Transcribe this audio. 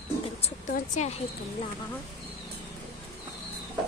Kan chhuk dawn chiah hei kan la a.